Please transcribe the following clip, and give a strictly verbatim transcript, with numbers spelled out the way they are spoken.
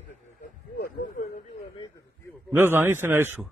Ne znam, nisam ja išao.